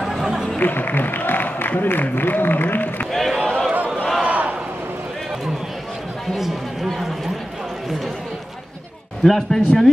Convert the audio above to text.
Las pensionistas.